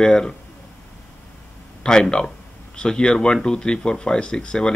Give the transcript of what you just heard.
Were timed out. So here 1, 2, 3, 4, 5, 6, 7,